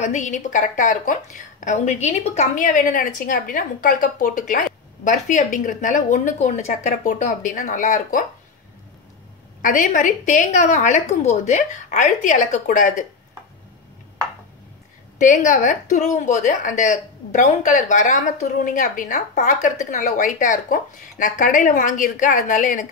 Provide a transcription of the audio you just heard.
வந்து இனிப்பு கரெக்டாக இருக்கும். உங்களுக்கு இனிப்பு கம்மியாக வேணும்னு நினச்சிங்க அப்படின்னா 3/4 கப் போட்டுக்கலாம். பர்ஃபி அப்படிங்கிறதுனால 1க்கு 1 சர்க்கரை போட்டோம் அப்படின்னா நல்லாயிருக்கும். அதே மாதிரி தேங்காவை அளக்கும் போது அழுத்தி அளக்கக்கூடாது. தேங்காவை துருவும் போது அந்த ப்ரௌன் கலர் வராமல் துருவுனீங்க அப்படின்னா பார்க்கறதுக்கு நல்லா ஒயிட்டாக இருக்கும். நான் கடையில் வாங்கியிருக்கேன், அதனால எனக்கு